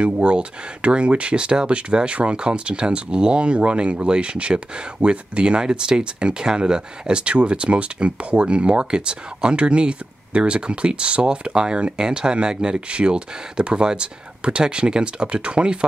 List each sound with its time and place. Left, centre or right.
0.0 s speech: right